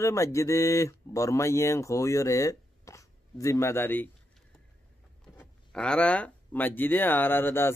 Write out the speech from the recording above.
Maijjé de Bormaye hoóiyoré zimmadari. Añára maijjé de añáráre de asé.